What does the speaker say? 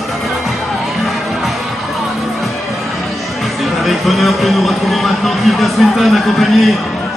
C'est avec bonheur que nous retrouvons maintenant Tilda Swinton accompagnée.